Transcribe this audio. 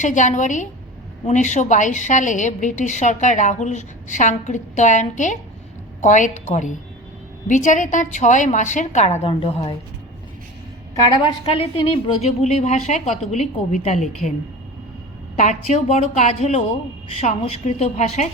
জানুয়ারি 1922 সালে ব্রিটিশ সরকার রাহুল সাংকৃত্যায়নকে কয়েদ করে। বিচারে তার 6 মাসের কারাদণ্ড হয়। কারাবাসকালে তিনি ব্রজবুলি ভাষায় কতগুলি কবিতা লেখেন। তার চেয়েও বড় কাজ হলো সংস্কৃত ভাষায়।